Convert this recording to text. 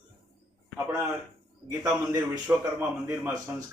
આપણા ગીતા મંદિર વિશ્વકર્મા મંદિરમાં સંસ્કાર.